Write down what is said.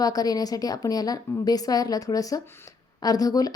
आकार येण्यासाठी आपण याला बेस वायरला थोडंसं अर्धगोल.